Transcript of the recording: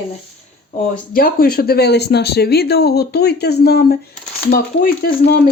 Ось, дякую, що дивились наше відео. Готуйте з нами, смакуйте з нами.